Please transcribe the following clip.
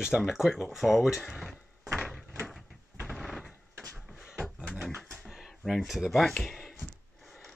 Just having a quick look forward and then round to the back.